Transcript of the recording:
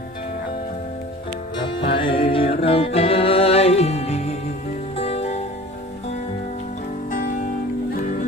นะครับ กลับไป เรากายยินดี